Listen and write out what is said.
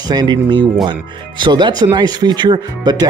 sending me one. So that's a nice feature, but to